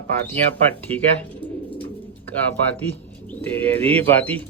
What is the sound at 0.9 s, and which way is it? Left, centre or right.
Speech, centre.